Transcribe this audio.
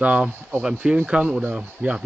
Da auch empfehlen kann oder ja,